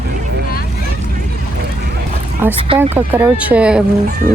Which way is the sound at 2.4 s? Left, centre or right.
Centre.